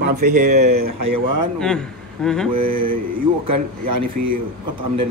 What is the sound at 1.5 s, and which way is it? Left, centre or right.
Speech, centre.